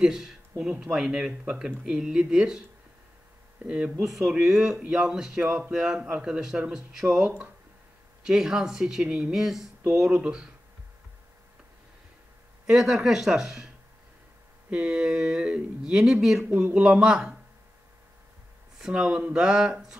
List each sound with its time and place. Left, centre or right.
0.0 s speech: centre
3.6 s speech: centre
8.3 s speech: centre
12.6 s speech: centre
14.7 s speech: centre
18.8 s speech: centre